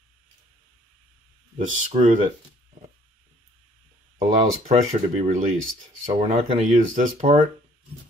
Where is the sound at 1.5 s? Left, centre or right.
Right.